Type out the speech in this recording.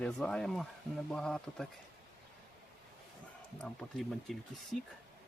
Нарізаємо небагато так. Нам потрібен тільки сік.